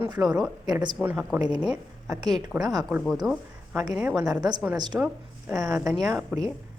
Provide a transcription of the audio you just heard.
Floor 2 spoon ಹಾಕ್ಕೊಂಡಿದ್ದೀನಿ. ಅಕ್ಕಿ ಹಿಟ್ಟು ಕೂಡ ಹಾಕ್ಕೊಳ್ಬೋದು. ಹಾಗೆಯೇ ಒಂದು ಅರ್ಧ ಸ್ಪೂನಷ್ಟು ಧನಿಯಾ ಪುಡಿ.